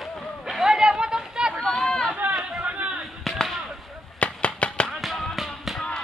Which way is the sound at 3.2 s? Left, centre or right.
Centre.